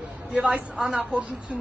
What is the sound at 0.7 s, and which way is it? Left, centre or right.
Speech, centre.